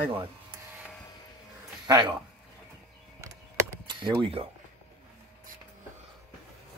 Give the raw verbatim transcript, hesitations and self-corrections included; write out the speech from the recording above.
Hang on. Hang on. Here we go.